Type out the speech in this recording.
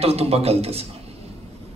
ತುಂಬ ಕಲಿತೆ ಸರ್.